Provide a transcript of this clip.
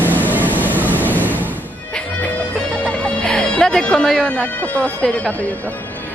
なぜこのようなことをしているかというと。